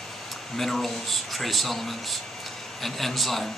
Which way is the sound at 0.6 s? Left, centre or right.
Centre.